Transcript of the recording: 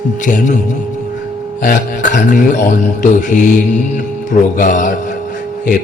যেন একখানি অন্তহীন প্রগাঢ় এ।